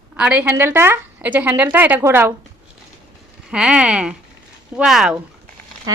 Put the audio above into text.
আর এই হ্যান্ডেলটা, এই যে হ্যান্ডেলটা, এটা ঘোরাও। হ্যাঁ, ওয়াও।